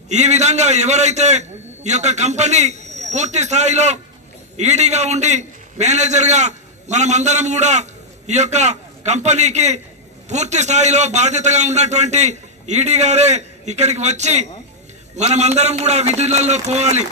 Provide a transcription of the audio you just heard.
ఈ విధంగా ఎవరైతే ఈ యొక్క కంపెనీ పూర్తి స్థాయిలో ఈడీగా ఉండి మేనేజర్ గా మనమందరం కూడా ఈ యొక్క కంపెనీకి పూర్తి స్థాయిలో బాధ్యతగా ఉన్నటువంటి ఈడీ గారే ఇక్కడికి వచ్చి మనమందరం కూడా విధులలో పోవాలి.